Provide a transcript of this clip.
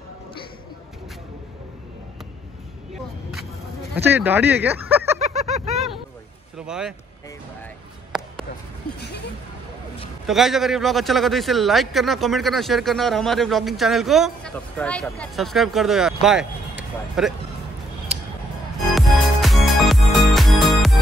अच्छा ये दाढ़ी है क्या? चलो बाय। तो गाइस अगर ये व्लॉग अच्छा लगा तो इसे लाइक करना, कमेंट करना, शेयर करना और हमारे व्लॉगिंग चैनल को सब्सक्राइब कर दो यार। बाय। अरे।